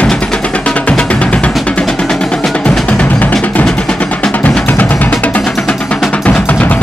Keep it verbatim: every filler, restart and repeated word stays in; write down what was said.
(no speech)